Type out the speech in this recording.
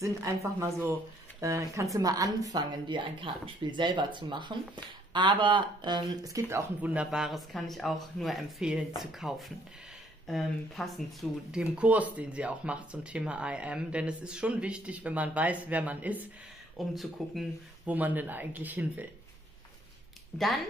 Sind einfach mal so, kannst du mal anfangen, dir ein Kartenspiel selber zu machen. Aber es gibt auch ein wunderbares, kann ich auch nur empfehlen zu kaufen. Passend zu dem Kurs, den sie auch macht zum Thema I Am. Denn es ist schon wichtig, wenn man weiß, wer man ist, um zu gucken, wo man denn eigentlich hin will. Dann